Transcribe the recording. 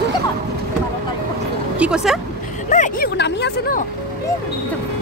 কি কৈছে? নাই, ই নামি আছে ন।